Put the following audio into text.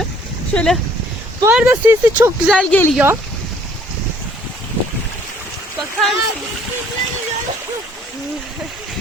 Şöyle. Bu arada sesi çok güzel geliyor. Bakar mısınız?